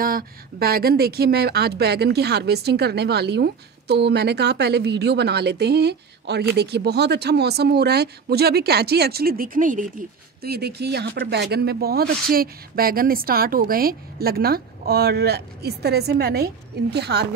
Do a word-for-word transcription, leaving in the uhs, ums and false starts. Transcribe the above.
बैगन देखिए, मैं आज बैगन की हार्वेस्टिंग करने वाली हूँ, तो मैंने कहा पहले वीडियो बना लेते हैं। और ये देखिए बहुत अच्छा मौसम हो रहा है, मुझे अभी कैंची एक्चुअली दिख नहीं रही थी। तो ये देखिए यहाँ पर बैगन में बहुत अच्छे बैगन स्टार्ट हो गए लगना, और इस तरह से मैंने इनकी हार्वेस्टिंग।